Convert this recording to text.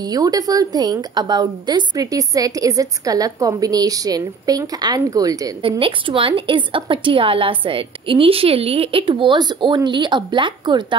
Beautiful thing about this pretty set is its color combination, pink and golden. The next one is a Patiyala set. Initially, it was only a black kurta